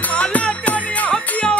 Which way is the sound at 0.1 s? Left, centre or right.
Left.